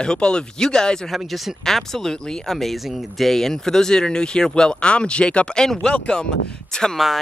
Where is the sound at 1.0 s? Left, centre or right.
Centre.